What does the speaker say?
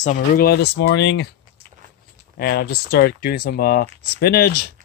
Some arugula this morning, and I just started doing some spinach.